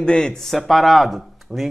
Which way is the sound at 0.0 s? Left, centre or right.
Centre.